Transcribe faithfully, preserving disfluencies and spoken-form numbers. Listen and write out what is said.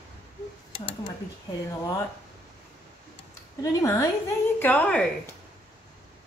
So I've got my big head in the light. But anyway, there you go.